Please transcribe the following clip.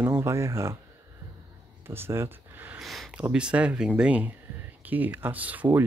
Não vai errar, tá certo? Observem bem que as folhas.